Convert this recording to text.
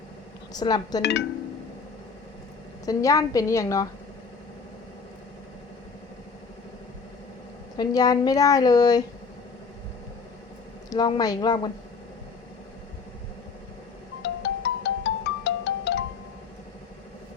สลับสัญญาณเป็นอหย่างเนาะ สัญญาณไม่ได้เลย ลองใหม่อีกรอบกัน